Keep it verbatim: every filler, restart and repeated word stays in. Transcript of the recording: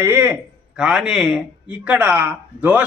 కానీ ఇక్కడ దోష.